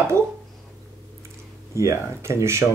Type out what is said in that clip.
Apple? Yeah, can you show